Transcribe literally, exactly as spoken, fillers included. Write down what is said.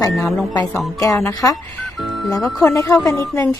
ส่น้ำลงไป สอง แก้วนะคะ แล้วก็คนให้เข้ากันนิดนึง